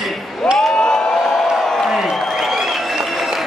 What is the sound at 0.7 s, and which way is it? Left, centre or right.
Speech, left.